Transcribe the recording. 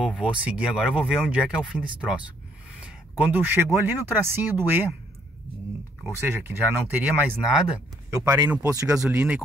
Vou seguir agora, eu vou ver onde é que é o fim desse troço. Quando chegou ali no tracinho do E, ou seja, que já não teria mais nada, eu parei num posto de gasolina e